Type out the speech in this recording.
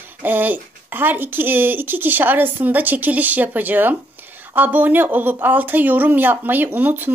Her iki kişi arasında çekiliş yapacağım. Abone olup alta yorum yapmayı unutmayın.